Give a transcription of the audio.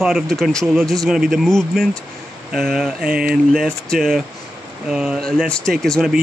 Part of the controller. This is going to be the movement, and left stick is going to be